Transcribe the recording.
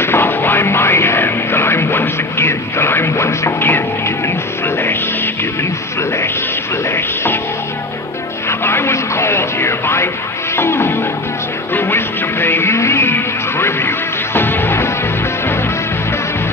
Not by my hand that I'm once again given flesh, given flesh, flesh. I was called here by humans who wish to pay me tribute.